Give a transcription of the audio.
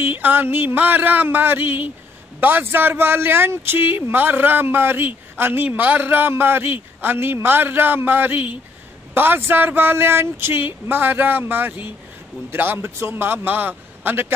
आणि मारामारी, बाजारवाल्यांची मारामारी आणि मारामारी आणि मारामारी, बाजारवाल्यांची मारामारी. उंदरामचो मामा. अन.